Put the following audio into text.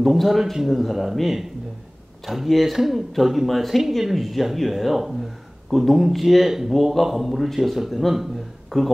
농사를 짓는 사람이 자기의 생계를 유지하기 위하여 그 농지에 무허가 건물을 지었을 때는 그